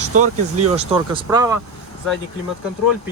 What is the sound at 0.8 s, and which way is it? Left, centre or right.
Speech, centre.